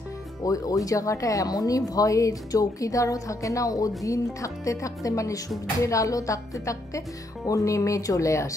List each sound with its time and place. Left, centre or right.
0.5 s speech: left